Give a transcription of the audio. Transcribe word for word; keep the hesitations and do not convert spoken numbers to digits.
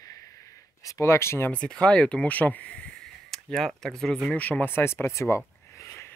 З полегшенням зітхаю, тому що я так зрозумів, що Масай спрацював.